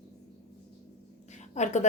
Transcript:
Arkadaşlar.